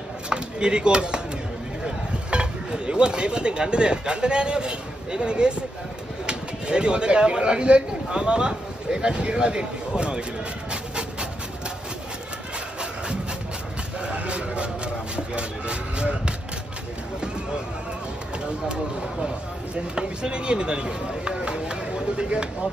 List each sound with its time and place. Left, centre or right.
0.3 s chop: right
2.3 s speech: right
10.7 s a sound: right
14.0 s a sound: right
15.1 s speech: right
19.7 s speech: right